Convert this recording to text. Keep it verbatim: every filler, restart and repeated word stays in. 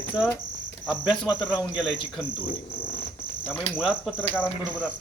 अभ्यास मात्र राहून गेला याची खंत होती. त्यामुळे मुळात पत्रकारांबरोबर.